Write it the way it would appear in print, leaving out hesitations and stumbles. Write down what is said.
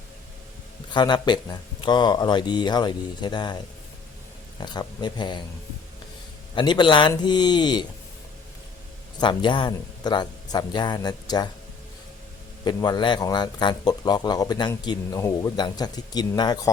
ข้าวหน้าเป็ดนะ ก็อร่อยดีข้าวอร่อยดีใช้ได้ นะครับ ไม่แพง อันนี้เป็นร้านที่ สามย่านตลาดสามย่านนะจ๊ะ เป็นวันแรกของการปลดล็อกเราก็ไปนั่งกิน โอ้โห หลังจากที่กินหน้าคอม